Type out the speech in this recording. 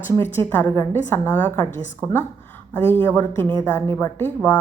పచ్చిమిర్చి తరుగండి, సన్నగా కట్ చేసుకున్న. అది ఎవరు తినేదాన్ని బట్టి.